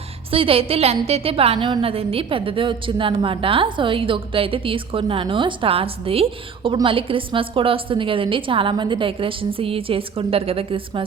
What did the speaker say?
So ఇదైతే length అయితే బాగానే ఉన్నదండి, పెద్దదే వచ్చిందనమాట. సో ఇది ఒకటి అయితే తీసుకున్నాను స్టార్స్ది. ఇప్పుడు మళ్ళీ క్రిస్మస్ కూడా వస్తుంది కదండి, చాలామంది డెకరేషన్స్ ఇవి చేసుకుంటారు కదా క్రిస్మస్.